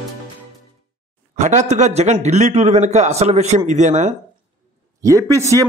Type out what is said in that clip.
హఠాత్తుగా జగన్ ఢిల్లీ టూర్ వెనుక అసలు విషయం ఇదేనా? AP CM.